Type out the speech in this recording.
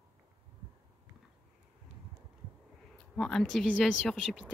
Bon, un petit visuel sur Jupiter.